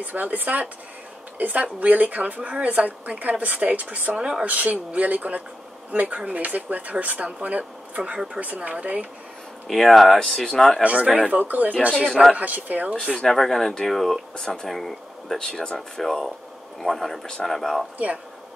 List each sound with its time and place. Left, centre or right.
0.0 s speech: right
4.5 s speech: right
9.7 s speech: centre
10.8 s speech: right
11.3 s speech: right
11.9 s speech: centre
12.4 s speech: right
13.1 s speech: centre
15.3 s speech: centre
17.9 s speech: right